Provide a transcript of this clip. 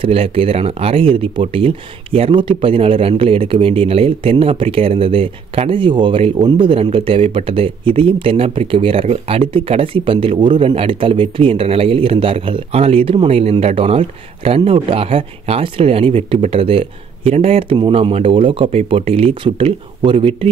ஆஸ்திரேலியாவுக்கு எதிரான அரையிறுதிப் போட்டியில் 214 ரன்கள் எடுக்க வேண்டிய நிலையில் தென்னாப்பிரிக்கா இருந்தது. கடைசி ஓவரில் 9 ரன்கள் தேவைப்பட்டது. இதையும் தென்னாப்பிரிக்க வீரர்கள் அடித்து கடைசி பந்தில் ஒரு ரன் அடித்தால் வெற்றி என்ற நிலையில் இருந்தார்கள். ஆனால் எதிர்முனையில் நின்ற Donald run out ஆக ஆஸ்திரேலிய அணி வெற்றி பெற்றது. 2003ஆம் ஆண்டு உலகக்கோப்பை போட்டி லீக் சுற்றில் ஒரு வெற்றி.